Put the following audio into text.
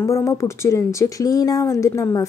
ரொம்ப ரொம்ப பிடிச்சிருந்துச்சி. க்ளீனாக வந்துட்டு நம்ம.